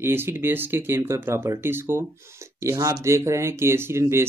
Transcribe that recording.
Acid base के chemical properties को। यहाँ आप देख रहे हैं कि acid and base.